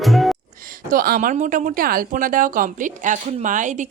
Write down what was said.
তো আমার মোটামুটি আলপনা দেওয়া কমপ্লিট। এখন মা এদিকে।